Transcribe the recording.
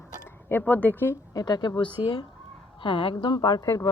এরপর দেখি এটাকে বসিয়ে, হ্যাঁ একদম পারফেক্ট।